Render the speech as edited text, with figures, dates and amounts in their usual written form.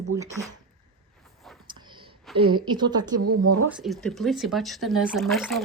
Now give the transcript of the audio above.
Бульки. І то такий був мороз, і в теплиці, бачите, не замерзла.